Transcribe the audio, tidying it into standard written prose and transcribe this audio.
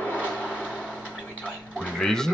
Invasion?